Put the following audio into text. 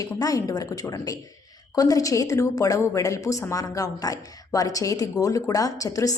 చేయకుండా ఎండ్ వరకు చూడండి. కొందరి చేతులు పొడవు వెడల్పు సమానంగా ఉంటాయి. వారి చేతి గోళ్లు కూడా చతురస్ర.